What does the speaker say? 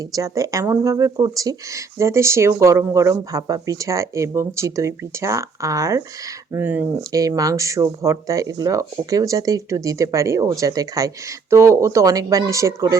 যাতে এমনভাবে করছি যাতে সেও গরম গরম ভাপা পিঠা এবং চিতই পিঠা আর এই মাংস ভর্তা এগুলো ওকেও যাতে একটু দিতে পারি, ও যাতে খায়। তো ও তো অনেকবার নিষেধ করে।